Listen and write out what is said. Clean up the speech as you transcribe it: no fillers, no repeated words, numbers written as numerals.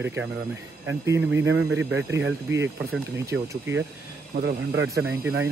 मेरे कैमरा में। एंड 3 महीने में मेरी बैटरी हेल्थ भी 1% नीचे हो चुकी है, मतलब 100 से 99।